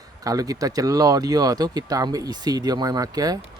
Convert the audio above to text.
Kalu kito celo dio tu, kito ambik isi dio mai make.